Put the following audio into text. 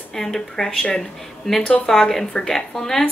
And depression, mental fog and forgetfulness.